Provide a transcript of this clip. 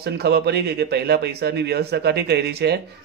ખબર પડી ગઈ કે પહેલા પૈસાની વ્યવસ્થા કાઢી કરી છે.